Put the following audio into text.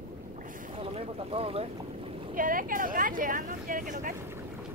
Lo mismo está todo, ¿ves? ¿Quieres que lo cache? Ah, no quiere que lo cache.